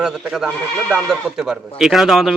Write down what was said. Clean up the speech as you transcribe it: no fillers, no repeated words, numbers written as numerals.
হাজার টাকা দাম থাকলে দাম দর করতে পারবে। এখানেও দামাদামি।